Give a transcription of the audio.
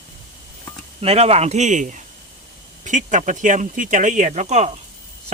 ในระหว่างที่ พริกกับกระเทียมที่จะละเอียดแล้วก็